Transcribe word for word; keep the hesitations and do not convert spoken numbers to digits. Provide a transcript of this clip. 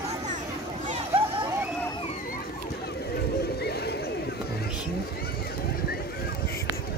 Konusu.